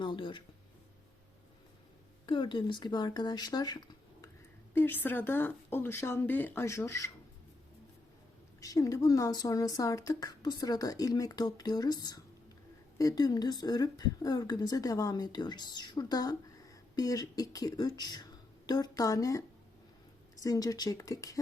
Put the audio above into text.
Alıyorum. Gördüğümüz gibi arkadaşlar, bir sırada oluşan bir ajur. Şimdi bundan sonrası artık bu sırada ilmek topluyoruz ve dümdüz örüp örgümüze devam ediyoruz. Şurada 1, 2, 3, 4 tane zincir çektik.